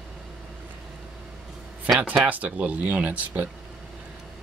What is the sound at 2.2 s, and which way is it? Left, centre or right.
Speech, right.